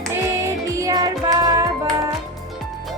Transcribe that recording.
Dear Baba.